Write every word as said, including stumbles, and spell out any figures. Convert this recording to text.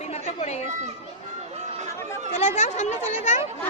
মাত্র পড়ে গেছে। চলে যাও, সামনে চলে যাও।